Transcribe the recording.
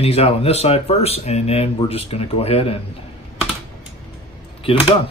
These out on this side first, and then we're just going to go ahead and get them done.